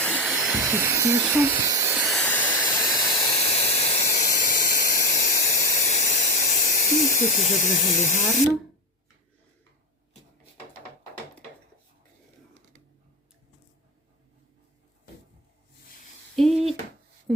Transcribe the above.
Чистіше. Ну, тут уже взагалі гарно. І